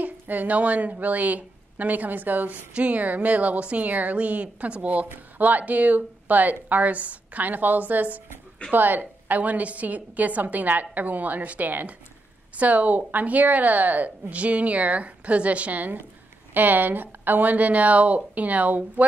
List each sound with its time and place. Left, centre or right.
0.0 s a woman's voice: right